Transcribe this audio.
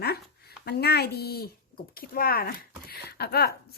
นะ มันง่ายดีกบคิดว่านะ แล้วก็